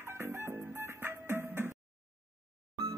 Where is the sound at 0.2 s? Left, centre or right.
Right.